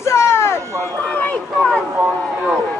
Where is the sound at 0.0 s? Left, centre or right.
Left.